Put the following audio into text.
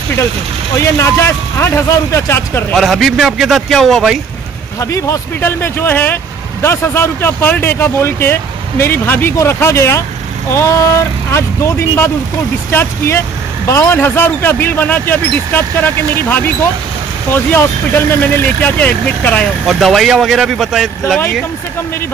Hospital से और ये नाजायज 8,000 रुपया चार्ज कर रहे हैं। और हबीब में आपके साथ क्या हुआ भाई? हबीब हॉस्पिटल में जो है 10,000 रुपया पर डे का बोल के मेरी भाभी को रखा गया और आज 2 दिन बाद उसको डिस्चार्ज किए। 52,000 रुपया बिल बना के अभी डिस्चार्ज करा के मेरी भाभी को फौजिया हॉस्पिटल में मैंने लेके आके एडमिट कराया हूँ। और दवाइयाँ वगैरह भी बताए लगी है? दवाई कम से कम मेरी।